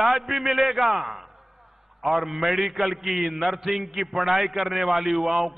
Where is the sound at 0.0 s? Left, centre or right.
Centre.